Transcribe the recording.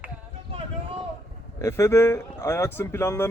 Efe de Ajax'ın planlarını